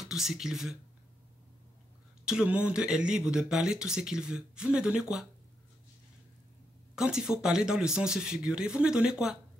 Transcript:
Tout ce qu'il veut. Tout le monde est libre de parler tout ce qu'il veut. Vous me donnez quoi? Quand il faut parler dans le sens figuré, vous me donnez quoi?